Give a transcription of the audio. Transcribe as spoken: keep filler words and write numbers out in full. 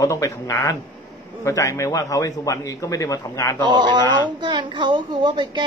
เขาต้องไปทำงาน เข้าใจไหมว่าท้าวเวสสุวรรณเองก็ไม่ได้มาทำงานตลอดเวลา อ๋อแล้วงานเขาก็คือว่าไปแก้